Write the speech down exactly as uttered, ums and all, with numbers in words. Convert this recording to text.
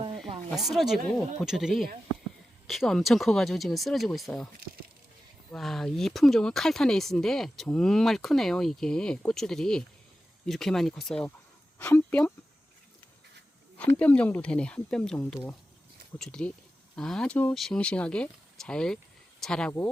막 쓰러지고 고추들이 키가 엄청 커가지고 지금 쓰러지고 있어요. 와, 이 품종은 칼탄에이스인데 정말 크네요. 이게 고추들이 이렇게 많이 컸어요. 한 뼘? 한 뼘 정도 되네. 한 뼘 정도. 고추들이 아주 싱싱하게 잘 자라고.